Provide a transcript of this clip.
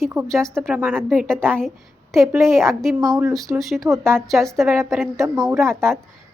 खूप जास्त प्रमाणात भेटत आहे. थेपले हे अगदी मऊ लुसलुशीत होतात, जास्त वेळापर्यंत मऊ राहतात.